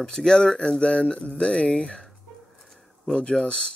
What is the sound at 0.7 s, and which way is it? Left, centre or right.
Speech, left.